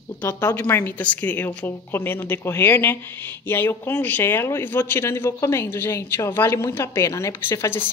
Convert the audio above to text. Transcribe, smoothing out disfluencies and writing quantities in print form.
O total de marmitas que eu vou comer no decorrer, né? E aí eu congelo e vou tirando e vou comendo, gente, ó, vale muito a pena, né? Porque você faz esse